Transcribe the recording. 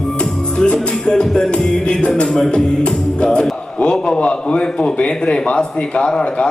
ಸೃಷ್ಟಿಕರ್ತ ನೀಡಿದ ನಮಗೆ ಗಾಳಿ. ಓಬವ್ವ, ಕುವೆಂಪು, ಬೇಂದ್ರೆ, ಮಾಸ್ತಿ, ಕಾರಾಡ್.